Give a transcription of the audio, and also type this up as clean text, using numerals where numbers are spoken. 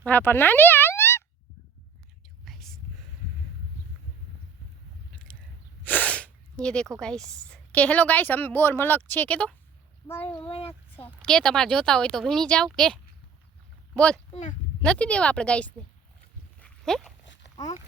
હા, પણ નાની હાલ ને. ये देखो ગાઈસ, કે હેલો ગાઈસ, અમે બોર મલક છે કે તો. બોલ મલક છે. કે તમારે જોતા હોય તો વીણી જાવ કે બોલ. ના. નથી દેવા આપણે ગાઈસને, હે?